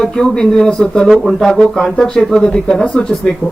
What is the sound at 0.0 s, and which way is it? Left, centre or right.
Speech, centre.